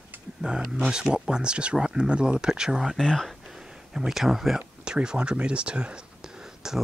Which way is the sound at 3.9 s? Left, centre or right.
Centre.